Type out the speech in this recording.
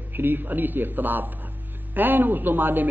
शरीफ अली से इख्तलाफ था। ऐन उस ज़माने में।